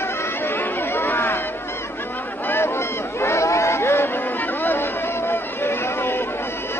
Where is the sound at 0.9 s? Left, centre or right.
Left.